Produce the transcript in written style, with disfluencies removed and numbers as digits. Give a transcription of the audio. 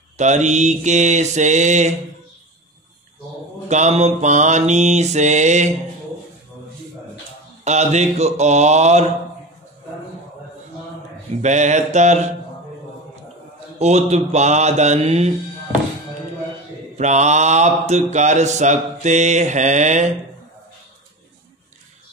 तरीके से कम पानी से अधिक और बेहतर उत्पादन प्राप्त कर सकते हैं।